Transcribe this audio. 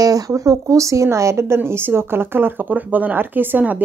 Wuxuu kuu siinayaa dhadhan iyo sidoo kale kalarka qurux badan arkaysaan. Haddii.